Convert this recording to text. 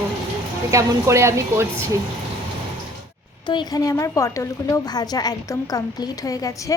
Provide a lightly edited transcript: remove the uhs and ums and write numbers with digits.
কেমন করে আমি করছি। তো এখানে আমার পটলগুলো ভাজা একদম কমপ্লিট হয়ে গেছে।